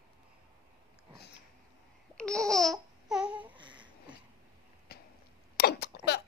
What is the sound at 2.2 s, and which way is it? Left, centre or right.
Babbling, centre.